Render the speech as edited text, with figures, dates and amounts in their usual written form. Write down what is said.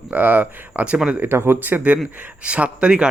আছে, মানে এটা হচ্ছে। দেন 7 তারিখ।